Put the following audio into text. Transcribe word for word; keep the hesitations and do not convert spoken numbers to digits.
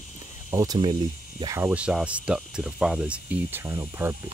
Ultimately, Yahawashi stuck to the Father's eternal purpose.